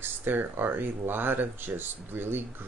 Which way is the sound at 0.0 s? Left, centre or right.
Right.